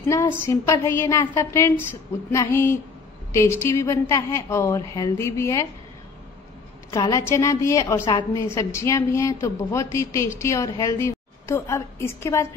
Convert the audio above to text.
इतना सिंपल है ये नाश्ता फ्रेंड्स, उतना ही टेस्टी भी बनता है और हेल्दी भी है। काला चना भी है और साथ में सब्जियां भी हैं, तो बहुत ही टेस्टी और हेल्दी। तो अब इसके बाद।